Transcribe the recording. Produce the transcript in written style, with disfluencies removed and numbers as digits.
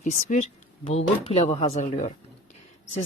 Nefis bir bulgur pilavı hazırlıyorum. Siz